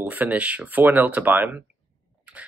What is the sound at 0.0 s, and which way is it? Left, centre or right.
Speech, right.